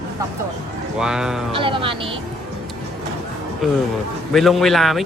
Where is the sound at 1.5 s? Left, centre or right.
Centre.